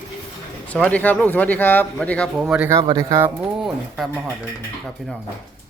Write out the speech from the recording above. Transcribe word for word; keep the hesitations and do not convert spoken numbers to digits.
สวัสดีครับลูกสวัสดีครับสวัสดีครับผมสวัสดีครับสวัสดีครับโอ้นี่ครับมาหอดเลยนี่ครับพี่น้องนี่